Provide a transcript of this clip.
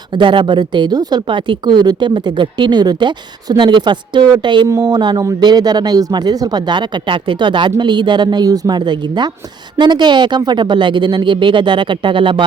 ದಾರ ಬರುತ್ತೆ. ಇದು ಸ್ವಲ್ಪ ತಿಕ್ಕು ಇರುತ್ತೆ ಮತ್ತು ಗಟ್ಟಿನೂ ಇರುತ್ತೆ. ಸೊ ನನಗೆ ಫಸ್ಟು ಟೈಮು ನಾನು ಬೇರೆ ದಾರನ ಯೂಸ್ ಮಾಡ್ತಿದ್ದೆ, ಸ್ವಲ್ಪ ದಾರ ಕಟ್ಟಾಗ್ತಾಯಿತ್ತು. ಅದಾದಮೇಲೆ ಈ ದಾರನ ಯೂಸ್ ಮಾಡಿದಾಗಿಂದ ನನಗೆ ಕಂಫರ್ಟಬಲ್ ಆಗಿದೆ. ನನಗೆ ಬೇಗ ದಾರ ಕಟ್ಟಾಗಲ್ಲ.